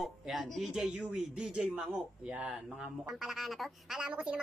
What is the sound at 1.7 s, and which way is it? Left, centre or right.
Speech, right.